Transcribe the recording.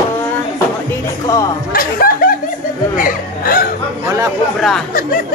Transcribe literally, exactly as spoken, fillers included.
Oh, didi ko. Mm. Wala akong bra.